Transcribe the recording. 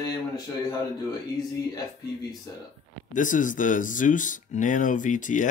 Today I'm going to show you how to do an easy FPV setup. This is the Zeus NanoVTX.